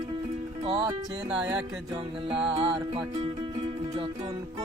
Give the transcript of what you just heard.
অচেনা এক জংলার পাখি যতন।